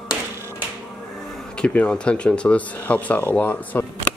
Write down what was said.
Keeping it on tension, so this helps out a lot. So.